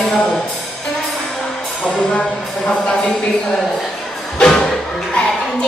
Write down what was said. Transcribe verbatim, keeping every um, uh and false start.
ครับผม ขอบคุณมากจะทำตามปิ๊งปิ๊งอะไร แต่จ